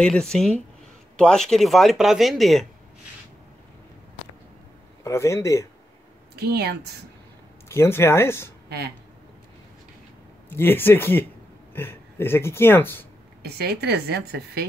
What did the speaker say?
Ele assim, tu acha que ele vale pra vender? Pra vender. 500. R$ 500? É. E esse aqui? Esse aqui 500. Esse aí 300 é feio.